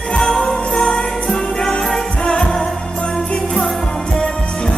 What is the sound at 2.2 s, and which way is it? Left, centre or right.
Music, left.